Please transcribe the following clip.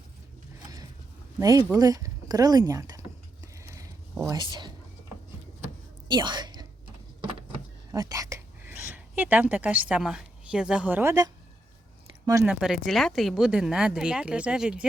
В неї були кроленята. Ось. Йох. Отак. І там така ж сама є загорода. Можна переділяти і буде на дві кліточки.